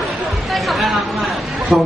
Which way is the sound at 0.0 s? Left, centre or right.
Centre.